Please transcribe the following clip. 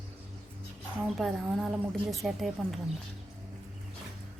அவன் பாரு, அவனால் முடிஞ்ச சேட்டையை பண்ணுறான் பாரு.